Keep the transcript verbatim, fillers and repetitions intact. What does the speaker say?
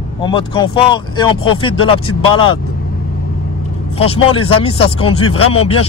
En mode confort et on profite de la petite balade. Franchement, les amis, ça se conduit vraiment bien.